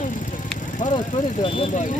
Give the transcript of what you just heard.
Парос перед.